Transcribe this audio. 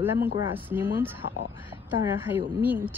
Lemongrass 柠檬草，当然还有 mint。